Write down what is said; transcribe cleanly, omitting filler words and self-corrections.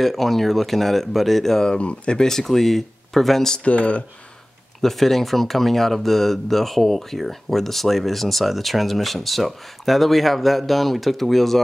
It when you're looking at it, but it basically prevents the fitting from coming out of the hole here where the slave is inside the transmission. So now that we have that done, we took the wheels off.